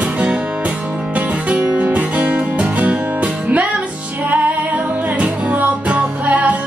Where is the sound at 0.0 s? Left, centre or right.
Right.